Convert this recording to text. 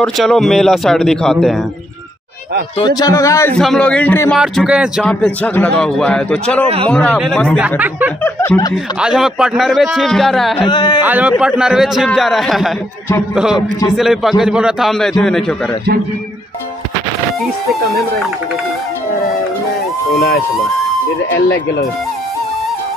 और चलो मेला साइड दिखाते हैं। तो चलो गाइस हम लोग एंट्री मार चुके हैं जहाँ पे जग लगा हुआ है। तो चलो मोरा मस्ती कर। आज हमें पटनरवे छिप जा रहा है, आज हमें पटनरवे छिप जा रहा है, तो इसलिए पंकज बोल रहा था हम रहते हुए नहीं क्यों कर रहे। 30 से कम है। 19 एल लग गेलो।